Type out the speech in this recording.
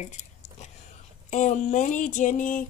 And Mini Jenny.